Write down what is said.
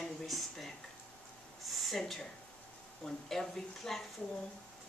And respect center on every platform.